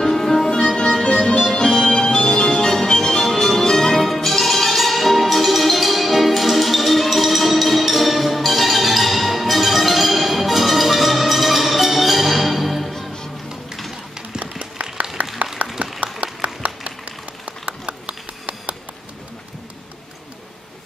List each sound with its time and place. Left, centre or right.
0.0 s music: centre
0.5 s music: left; by 12.9 s centre
14.6 s applause: right
15.6 s a sound: right
16.0 s clapping: right
17.8 s a sound: right